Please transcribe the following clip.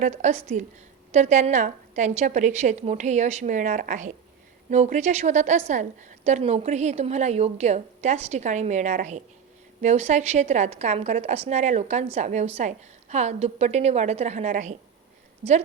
करत असतील तर त्यांना त्यांच्या परीक्षेत मोठे यश मिळणार आहे. नोकरीच्या शोधात असाल तर नोकरीही तुम्हाला योग्य त्याच ठिकाणी मिळणार आहे. व्यवसाय क्षेत्रात काम करत असणाऱ्या लोकांचा व्यवसाय हा दुप्पटीने वाढत राहणार आहे. जर.